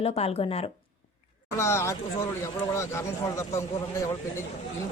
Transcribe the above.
పాల్గొన్నారు. ఆటో సోదరుడు ఎవరు కూడా గార్మెంట్స్ వాళ్ళు తప్ప ఇంకో రకంగా ఎవరు పెళ్లి.